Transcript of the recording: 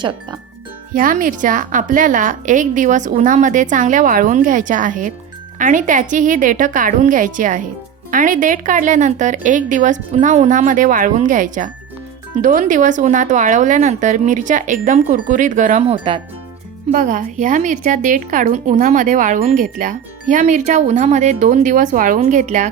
शकता. ह्या मिरच्या आपल्याला एक दिवस उन्हामध्ये चांगल्या वाळवून घ्यायच्या आहेत आणि त्याची ही देठं काढून घ्यायची आहेत आणि देठ काढल्यानंतर एक दिवस पुन्हा उन्हामध्ये वाळवून घ्यायच्या. 2 दिवस उन्हात वाळवल्यानंतर मिरच्या एकदम कुरकुरीत गरम होतात. बघा, ह्या मिरच्या देठ काढून उन्हामध्ये वाळवून घेतल्या. ह्या मिरच्या उन्हामध्ये 2 दिवस वाळवून घेतल्या.